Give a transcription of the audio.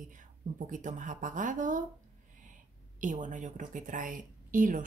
Un poquito más apagado. Y bueno, yo creo que trae hilos.